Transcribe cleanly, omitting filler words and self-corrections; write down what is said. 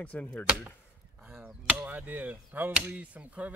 What's in here, dude? I have no idea. Probably some Corvette.